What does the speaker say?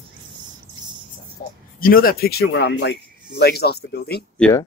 You know that picture where I'm like legs off the building? Yeah.